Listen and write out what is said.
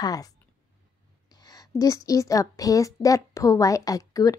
This is a place that provides a good